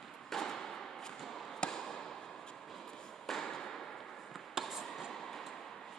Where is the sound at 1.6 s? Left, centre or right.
Centre.